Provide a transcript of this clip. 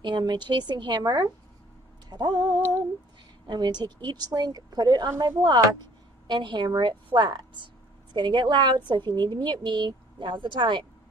And my chasing hammer, ta-da! I'm going to take each link, put it on my block, and hammer it flat. It's going to get loud, so if you need to mute me, now's the time.